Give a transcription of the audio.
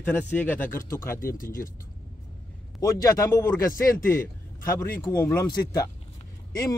Tana seegata gartuu kaa deemtu hin jirtu. Hojjatamoo burga seente kabriin kun wamlamsitta.